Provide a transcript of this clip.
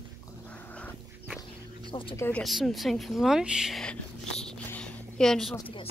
Just have to go get something for lunch. Yeah, I just have to get.